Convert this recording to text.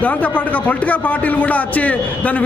దాంతోపాటుగా పొలిటికల్ పార్టీలు కూడా వచ్చి దాన్ని.